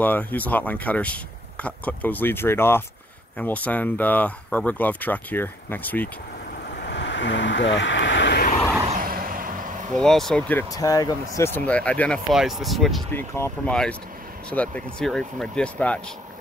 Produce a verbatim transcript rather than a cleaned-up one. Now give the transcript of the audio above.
Uh, use the hotline cutters, cut, clip those leads right off, and we'll send a rubber glove truck here next week. And uh, we'll also get a tag on the system that identifies the switch as being compromised so that they can see it right from a dispatch.